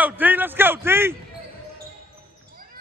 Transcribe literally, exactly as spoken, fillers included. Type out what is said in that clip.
Go, D. Let's go, D.